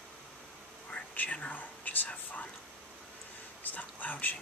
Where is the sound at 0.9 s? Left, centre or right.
Left.